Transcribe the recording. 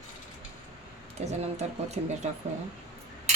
त्याच्यानंतर कोथिंबीर टाकूया.